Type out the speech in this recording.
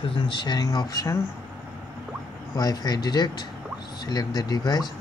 Choosing sharing option, Wi-Fi Direct, select the device.